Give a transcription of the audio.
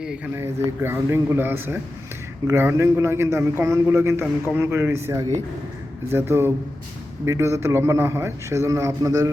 এখানে যে গ্রাউন্ডিংগুলো আছে, গ্রাউন্ডিংগুলো কিন্তু আমি কমনগুলো কিন্তু আমি কমন করে নিয়েছি আগেই, যাতে ভিডিও যাতে লম্বা না হয় সেজন্য আপনাদের।